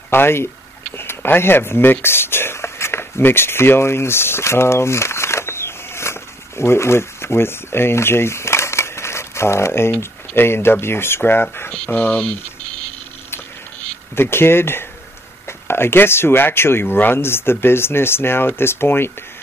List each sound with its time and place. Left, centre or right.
0.1 s speech: left
14.1 s speech: left